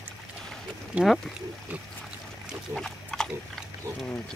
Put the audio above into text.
Yep.